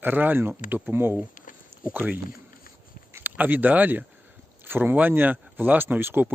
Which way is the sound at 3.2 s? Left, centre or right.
Right.